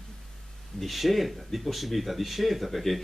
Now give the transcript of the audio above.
Di scelta, di possibilità di scelta, perché